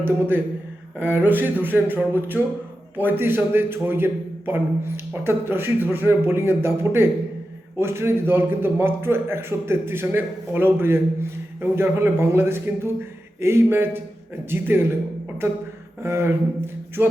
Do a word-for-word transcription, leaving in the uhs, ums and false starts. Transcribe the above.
মধ্যে রশিদ হোসেন সর্বোচ্চ পঁয়ত্রিশ রান দিয়ে ছ উইকেট পান। অর্থাৎ রশিদ হোসেনের বোলিংয়ের দাপটে ওয়েস্ট ইন্ডিজ দল কিন্তু মাত্র একশো তেত্রিশ রানে অল আউট হয়ে যায় এবং যার ফলে বাংলাদেশ কিন্তু এই ম্যাচ জিতে গেলে, অর্থাৎ চুয়াত্তর।